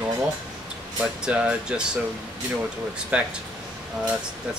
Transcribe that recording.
Normal, but just so you know what to expect, that's